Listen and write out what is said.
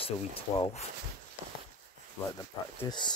Still be 12, like the practice.